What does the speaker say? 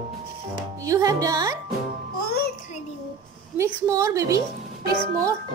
You have done? Mix more, baby. Mix more.